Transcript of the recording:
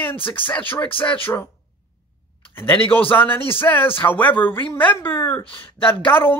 Etc., etc. And then he goes on and he says, however, remember that God